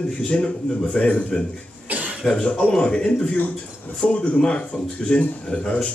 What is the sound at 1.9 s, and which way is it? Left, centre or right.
Cough, right.